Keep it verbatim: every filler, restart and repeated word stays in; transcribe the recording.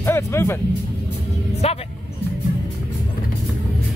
Oh, it's moving. Stop it.